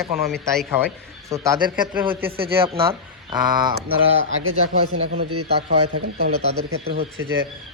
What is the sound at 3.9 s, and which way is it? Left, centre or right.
Speech, right.